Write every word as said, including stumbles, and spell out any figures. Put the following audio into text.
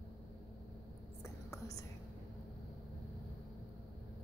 It's coming closer.